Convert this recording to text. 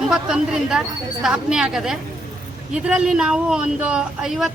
91ರಿಂದ ಸ್ಥಾಪನೆ ಆಗದೆ. ಇದರಲ್ಲಿ ನಾವು ಒಂದು 50.